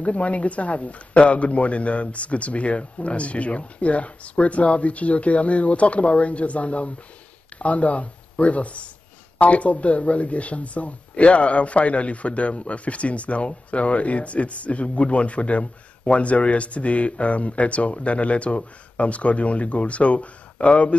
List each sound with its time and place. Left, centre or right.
0.0 s speech: left